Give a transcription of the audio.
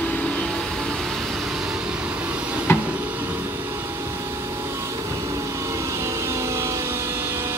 (no speech)